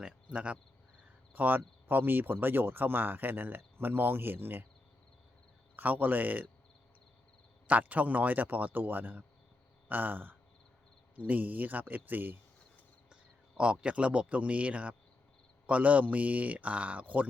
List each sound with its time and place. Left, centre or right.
0.3 s speech: right
1.3 s speech: right
5.7 s speech: right
7.7 s speech: right
13.6 s speech: right